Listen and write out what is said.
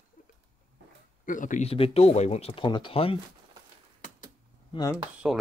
Looked like it used to be a doorway once upon a time. No, it's solid.